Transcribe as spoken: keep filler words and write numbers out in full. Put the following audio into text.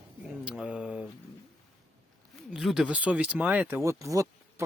М, е, Люди, ви совість маєте? От, от.